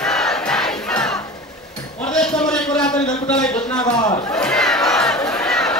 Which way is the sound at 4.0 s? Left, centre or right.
Centre.